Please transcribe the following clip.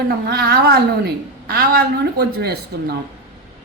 ఆవాల నూనె కొంచెం వేసుకుందాం.